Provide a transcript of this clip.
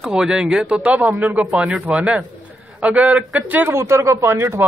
हो जाएंगे तो तब हमने उनको पानी उठवाना है। अगर कच्चे कबूतर को पानी उठवा।